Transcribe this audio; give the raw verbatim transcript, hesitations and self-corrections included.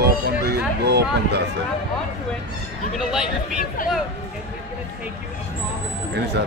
Open the go open થશે. Onto it. You're gonna let your feet float, and he's gonna take you across. એની સાથે.